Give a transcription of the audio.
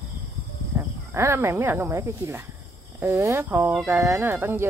ครับทำไมไม่เอานมให้พี่กินล่ะ เออ พอกันนะตั้งเยอะ